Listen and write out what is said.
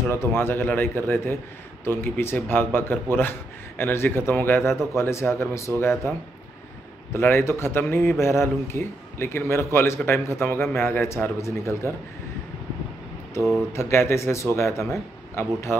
छोड़ा तो वहाँ जाकर लड़ाई कर रहे थे, तो उनके पीछे भाग भाग कर पूरा एनर्जी ख़त्म हो गया था। तो कॉलेज से आकर मैं सो गया था। तो लड़ाई तो ख़त्म नहीं हुई बहरहाल उनकी, लेकिन मेरा कॉलेज का टाइम ख़त्म हो गया। मैं आ गया 4 बजे निकल कर, तो थक गया था इसलिए सो गया था मैं। अब उठा।